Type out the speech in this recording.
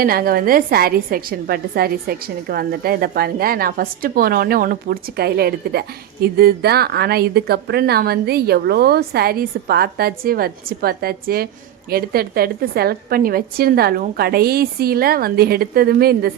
நாங்கள் வந்து சாரீ செக்ஷன், பட்டு சாரீ செக்ஷனுக்கு வந்துட்டேன். இதை பாருங்கள், நான் ஃபஸ்ட்டு போனோடனே ஒன்று பிடிச்சி கையில் எடுத்துட்டேன். இதுதான். ஆனால் இதுக்கப்புறம் நான் வந்து எவ்வளோ சாரீஸ் பார்த்தாச்சு, வச்சு பார்த்தாச்சு, எடுத்து எடுத்து எடுத்து செலக்ட் பண்ணி வச்சுருந்தாலும் கடைசியில் வந்து எடுத்ததுமே இந்த.